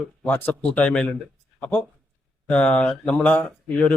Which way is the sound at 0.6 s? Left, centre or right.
Centre.